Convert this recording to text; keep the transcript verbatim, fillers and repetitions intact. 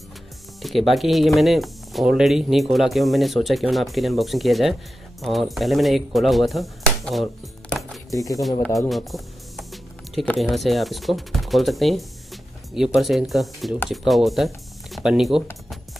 ठीक है, बाकी ये मैंने ऑलरेडी नहीं खोला, क्यों मैंने सोचा क्यों ना आपके लिए अनबॉक्सिंग किया जाए। और पहले मैंने एक खोला हुआ था और एक तरीके का मैं बता दूँ आपको। ठीक है, तो यहाँ से आप इसको खोल सकते हैं। ये ऊपर से इनका जो चिपका हुआ होता है पन्नी को।